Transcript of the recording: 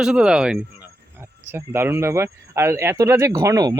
ওষুধও দেওয়া হয়নি? না। আচ্ছা, দারুণ ব্যাপার। আর এতটা যে ঘন।